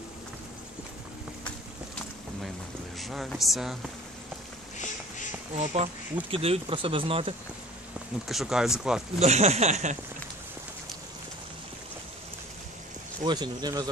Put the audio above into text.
Ми наближаємося. Опа, утки дають про себе знати. Ну, таки шукають закладки. Осінь, время.